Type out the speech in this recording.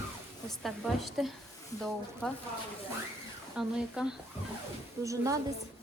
Ось так, бачите, довга. А ну яка довжина десь?